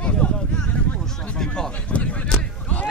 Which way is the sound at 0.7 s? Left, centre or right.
Left.